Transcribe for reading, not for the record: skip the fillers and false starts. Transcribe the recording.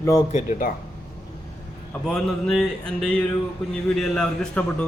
Locket കേട്ടോ. അപ്പോൾ ഇന്നത്തെ എന്റെ ഈ ഒരു കുഞ്ഞു വീഡിയോ എല്ലാവർക്കും ഇഷ്ടപ്പെട്ടു.